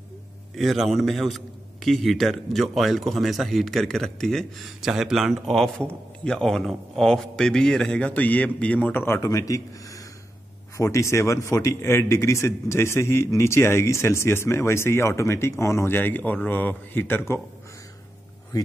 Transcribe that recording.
ये राउंड में है उसकी हीटर जो ऑयल को हमेशा हीट करके रखती है, चाहे प्लांट ऑफ हो या ऑन हो। ऑफ पे भी ये रहेगा तो ये motor automatic 47 48 degree से जैसे ही नीचे आएगी सेल्सियस में, वैसे ही ऑटोमेटिक ऑन हो जाएगी और हीटर को।